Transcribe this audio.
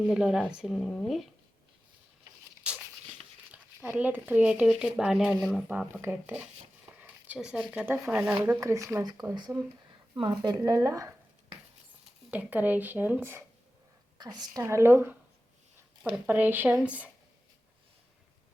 ఇందులో రాసింది. పర్లేదు, క్రియేటివిటీ బాగానే ఉంది మా పాపకైతే. చూసారు కదా, ఫైనల్గా క్రిస్మస్ కోసం మా పిల్లల డెకరేషన్స్, కష్టాలు, ప్రిపరేషన్స్.